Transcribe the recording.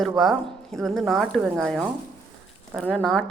ரூபா. இது வந்து நாட்டு வெங்காயம் பாருங்கள். நாட்டு.